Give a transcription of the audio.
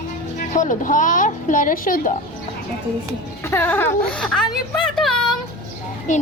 হলুদ হ লয় দ। আমি প্রথম।